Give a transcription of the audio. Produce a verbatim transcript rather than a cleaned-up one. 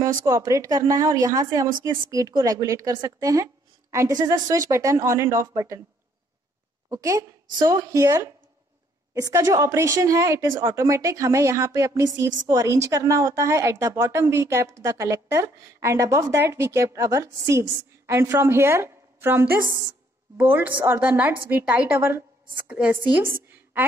उसको ऑपरेट करना है और यहाँ से हम उसकी स्पीड को रेगुलेट कर सकते हैं। And this is a switch button, on and off button. Okay, so here इसका जो ऑपरेशन है it is automatic. हमें यहाँ पे अपनी सीव्स को अरेंज करना होता है। At the bottom we kept the collector and above that we kept our sieves, and from here, from this bolts or the nuts, we tight our sieves.